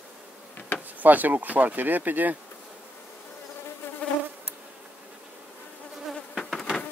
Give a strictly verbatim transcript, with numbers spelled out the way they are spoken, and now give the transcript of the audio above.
Se face lucru foarte repede.